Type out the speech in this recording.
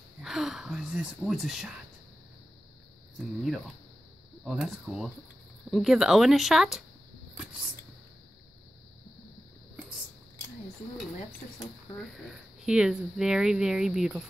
What is this? Oh, it's a shot. It's a needle. Oh, that's cool. Give Owen a shot. His little lips are so perfect. He is very, very beautiful.